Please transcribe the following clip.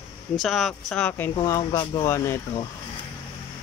Kung sa akin, kung ako gagawa na ito,